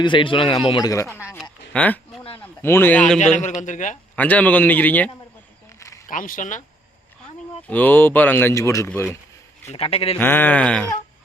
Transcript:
Side சொன்னாங்க, நம்ப மாட்டேங்கிறேன். ஆ, 3 எங்க? நம்பருக்கு வந்திருக்க. அஞ்சாம் நம்பருக்கு வந்து நிற்கிறீங்க. காமிச்சிட்டோன்னா. ஓ பாரு, அங்கே 5 போட்டிருக்கு பாரு. அந்த கட்டை கடையில். ஆ.